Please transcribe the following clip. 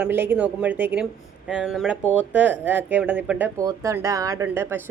പറമ്പിലേക്ക് നോക്കുമ്പോഴത്തേക്കിനും നമ്മുടെ പോത്ത് ഒക്കെ ഇവിടെ നിൽപ്പുണ്ട്. പോത്തുണ്ട്, ആടുണ്ട്, പശു.